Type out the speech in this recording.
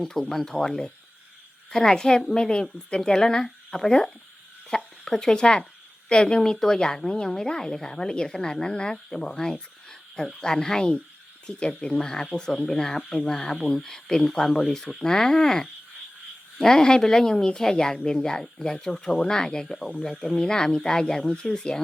ถูกบั่นทอนเลย ขนาดแค่ไม่ได้เต็มใจแล้วนะเอาไปเถอะ เพื่อช่วยชาติ แต่ยังมีตัวอย่างนี้ยังไม่ได้เลยค่ะมันละเอียดขนาดนั้นนะจะบอกให้การให้ที่จะเป็นมหากุศลเป็นมหาบุญเป็นความบริสุทธิ์นะ ให้ไปแล้วยังมีแค่อยากเด่นอยากโชว์หน้าอยากจะอมอยากจะมีหน้ามีตาอยากมีชื่อเสียง